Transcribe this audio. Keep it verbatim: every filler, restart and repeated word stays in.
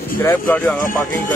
Grab गाडयो हांगा parking.